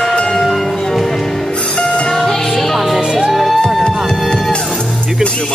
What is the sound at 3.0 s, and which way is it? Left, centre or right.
Music, right.